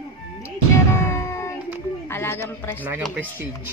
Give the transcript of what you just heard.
Charan! Alagang Prestige. Alagang Prestige.